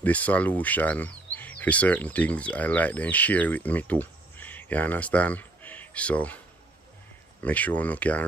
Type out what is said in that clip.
the solution for certain things, I like them share with me too. You understand? So make sure you can.